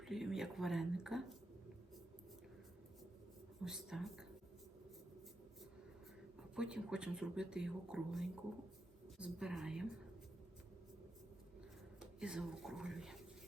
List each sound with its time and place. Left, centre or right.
0.0 s speech: centre
3.6 s speech: centre
6.6 s speech: centre
11.9 s speech: centre